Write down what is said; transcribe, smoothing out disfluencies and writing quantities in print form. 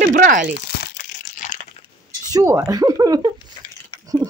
Прибрались. Все.